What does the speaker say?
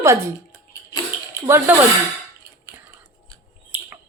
বাজি, বড্ড বাজি।